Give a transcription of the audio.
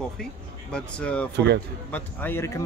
Coffee, but To get. But I recommend.